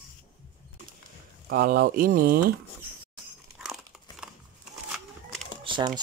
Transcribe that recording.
Kalau ini